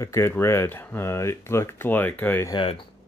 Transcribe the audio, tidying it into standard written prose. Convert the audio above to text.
A good red. It looked like I had